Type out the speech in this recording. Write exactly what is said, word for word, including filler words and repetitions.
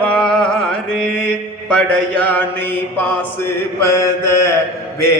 வாரே படையானை பாசுபத.